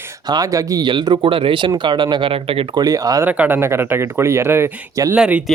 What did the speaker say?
ಹಾಗಾಗಿ ಎಲ್ಲರೂ ಕೂಡ ರೇಷನ್ ಕಾರ್ಡನ್ನು ಕರೆಕ್ಟಾಗಿ ಇಟ್ಕೊಳ್ಳಿ, ಆಧಾರ್ ಕಾರ್ಡನ್ನು ಕರೆಕ್ಟಾಗಿ ಇಟ್ಕೊಳ್ಳಿ, ಎಲ್ಲ ರೀತಿಯ.